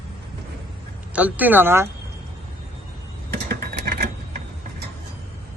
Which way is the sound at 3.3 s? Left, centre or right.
Right.